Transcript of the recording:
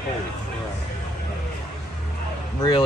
Holy crap. Really?